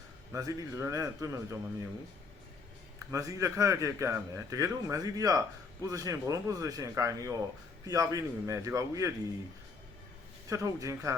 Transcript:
မန်စီးတီးလွယ်လွယ်နဲ့သွင်းမယ်လို့ကျွန်တော်မမြင်ဘူး။မန်စီးတီးလည်းခက်ခက်ခဲကန်ရမယ်တကယ်လို့မန်စီးတီးက position ဘောလုံး position ကိုင်ပြီးတော့ဖိအားပေးနေပေမဲ့လီဗာပူးရဲ့ဒီဖြတ်ထုတ်ခြင်းခံ